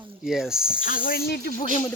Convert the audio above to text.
Yes. সাগরের নিয়ে একটু বুকের মধ্যে।